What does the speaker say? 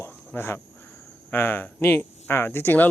นะครับ นี่จริงๆแล้ว